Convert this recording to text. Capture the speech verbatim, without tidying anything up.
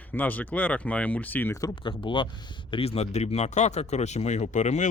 На жиклерах, на емульсійних трубках була різна дрібна кака. Коротше, ми його перемили.